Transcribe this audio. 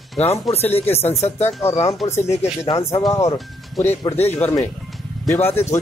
रामपुर से लेकर संसद तक और रामपुर से लेकर विधानसभा और पूरे प्रदेश भर में विवादित हो।